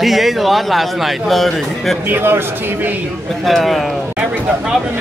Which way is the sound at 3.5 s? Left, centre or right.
Centre.